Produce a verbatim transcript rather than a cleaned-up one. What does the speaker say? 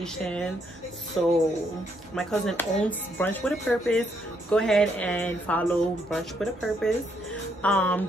So my cousin owns Brunch with a Purpose. Go ahead and follow Brunch with a Purpose. Um,